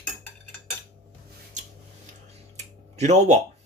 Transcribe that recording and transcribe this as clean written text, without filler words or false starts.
Do you know what?